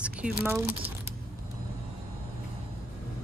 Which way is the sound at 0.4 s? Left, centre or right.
Centre.